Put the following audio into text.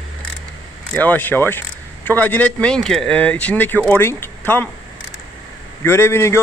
Yavaş yavaş. Çok acele etmeyin ki içindeki o-ring tam görevini